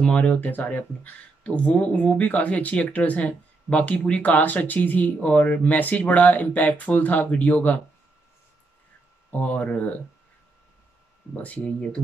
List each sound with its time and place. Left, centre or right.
0.0 s speech: centre
9.3 s speech: left
11.4 s speech: left